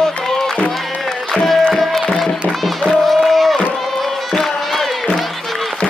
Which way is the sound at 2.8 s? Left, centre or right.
Centre.